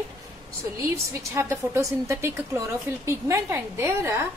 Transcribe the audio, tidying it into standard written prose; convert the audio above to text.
So leaves which have the photosynthetic chlorophyll pigment, and there